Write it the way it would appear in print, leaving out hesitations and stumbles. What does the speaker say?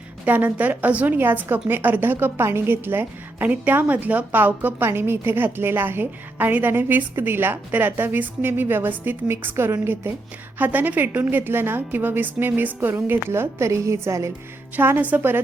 त्यानंतर अजून याच कपने अर्धा कप पाणी घेतलं आहे आणि त्यामधलं पाव कप पाणी मी इथे घातलेलं आहे आणि त्याने विस्क दिला. तर आता विस्कने मी व्यवस्थित मिक्स करून घेते. हाताने फेटून घेतलं ना किंवा विस्कने मिक्स करून घेतलं तरीही चालेल. छान असं परत.